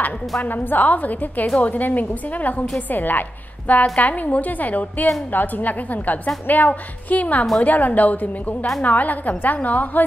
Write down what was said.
Bạn cũng quá nắm rõ về cái thiết kế rồi, thế nên mình cũng xin phép là không chia sẻ lại. Và cái mình muốn chia sẻ đầu tiên đó chính là cái phần cảm giác đeo. Khi mà mới đeo lần đầu thì mình cũng đã nói là cái cảm giác nó hơi